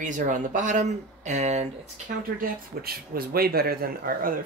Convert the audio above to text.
Freezer on the bottom, and its counter depth, which was way better than our other